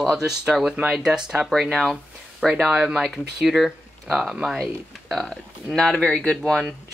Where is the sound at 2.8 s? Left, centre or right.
Centre.